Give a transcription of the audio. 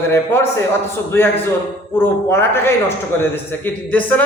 করে পড়ছে, অথচ দুই একজন পুরো পড়াটাকেই নষ্ট করে দিচ্ছে। কি দিচ্ছে না?